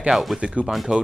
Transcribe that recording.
Out with the coupon code.